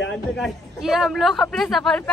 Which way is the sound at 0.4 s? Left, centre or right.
Centre.